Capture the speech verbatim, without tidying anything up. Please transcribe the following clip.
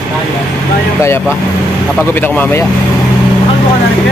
Kaya. Kaya pa. Kapagupit ako mamaya. Ano ka na rin?